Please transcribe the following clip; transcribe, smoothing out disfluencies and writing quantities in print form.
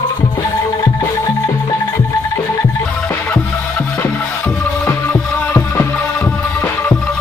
(no speech)